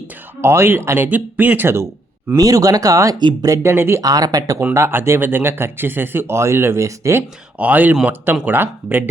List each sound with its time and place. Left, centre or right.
0.4 s speech: right
1.6 s speech: right
2.3 s speech: right
3.6 s speech: right
4.0 s speech: right
4.7 s speech: right
6.8 s speech: right
7.2 s speech: right